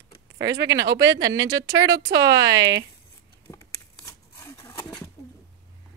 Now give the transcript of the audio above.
First, we're going to open the Ninja Turtle toy.